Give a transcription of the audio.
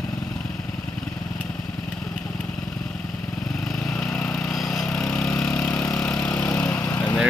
And there